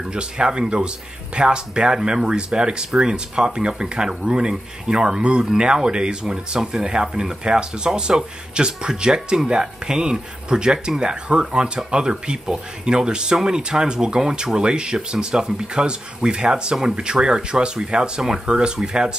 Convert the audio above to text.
And just having those past bad memories, bad experience popping up and kind of ruining, you know, our mood nowadays when it's something that happened in the past, is also just projecting that pain, projecting that hurt onto other people. You know, there's so many times we'll go into relationships and stuff, and because we've had someone betray our trust, we've had someone hurt us, we've had